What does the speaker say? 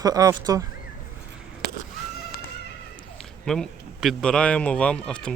Авто. Ми підбираємо вам автомобіль.